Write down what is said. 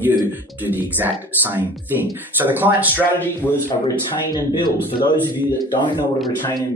You do the exact same thing. So the client strategy was a retain and build. For those of you that don't know what a retain and